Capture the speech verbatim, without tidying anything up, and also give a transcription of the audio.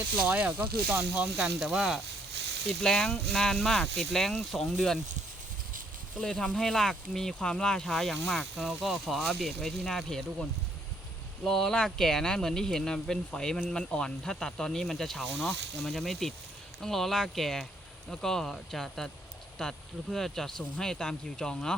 ร้อยอ่ะก็คือตอนพร้อมกันแต่ว่า ติดแรงนานมากติดแรงสองเดือน ก็เลยทำให้รากมีความล่าช้าอย่างมากเราก็ขออัปเดตไว้ที่หน้าเพจทุกคน รอรากแก่นะเหมือนที่เห็นนะเป็นฝอยมันมันอ่อน ถ้าตัดตอนนี้มันจะเฉาเนาะเดี๋ยวมันจะไม่ติดต้องรอรากแก่ แล้วก็จะตัดตัดเพื่อจะส่งให้ตามคิวจองเนาะ